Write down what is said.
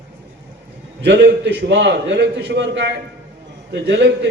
जलयुक्त शिवार. जलयुक्त शिवार काय? तर जलयुक्त.